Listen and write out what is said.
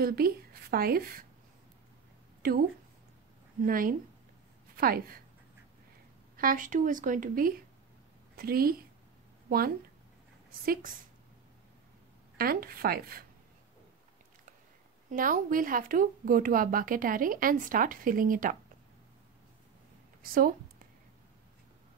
Will be 5, 2, 9, 5. Hash 2 is going to be 3, 1, 6 and 5. Now we'll have to go to our bucket array and start filling it up. So